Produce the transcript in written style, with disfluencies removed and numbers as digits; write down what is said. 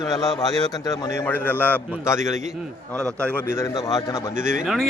ಎಲ್ಲ ಭಾಗಬೇಕಂತೇಳಿ ಮನವಿ ಮಾಡಿದ್ರೆ ಎಲ್ಲ ಭಕ್ತಾದಿಗಳಿಗೆ. ನಾವೆಲ್ಲ ಭಕ್ತಾದಿಗಳು ಬೀದರಿಂದ ಬಹಳ ಜನ ಬಂದಿದ್ದೀವಿ. ಮೆರವಣಿಗೆ.